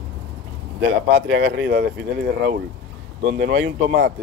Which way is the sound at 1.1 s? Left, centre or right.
Right.